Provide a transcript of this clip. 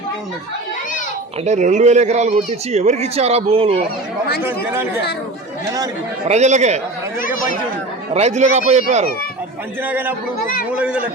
అంటే 2000 ఎకరాలు కొట్టించి ఎవరికి ఇచ్చారా భూములు? జనానికి. ప్రజలకే. ప్రజలకే పంచిండు. రైతులకు అప్పచెప్పారు. పంచినా కానీ అప్పుడు భూముల మీద.